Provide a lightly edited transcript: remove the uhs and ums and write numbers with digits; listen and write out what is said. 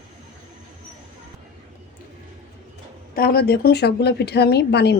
তাহলে দেখুন সবগুলো পিঠা আমি বানিয়ে।